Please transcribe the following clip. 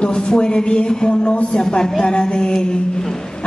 Fuere viejo no se apartará de él.